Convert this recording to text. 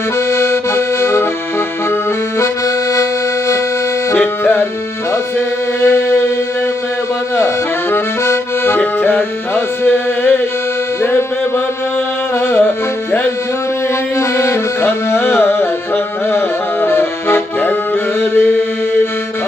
Yeter naz eyleme bana, yeter naz eyleme bana, gel göreyim kana kana, gel göreyim.